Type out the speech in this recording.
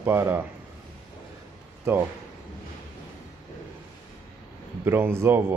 Para to brązowo.